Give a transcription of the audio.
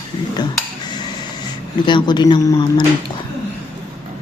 Ito. Lagyan ko din ng mga manok.